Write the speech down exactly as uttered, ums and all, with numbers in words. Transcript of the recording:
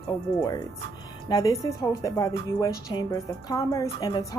Awards. Now, this is hosted by the U S Chambers of Commerce and the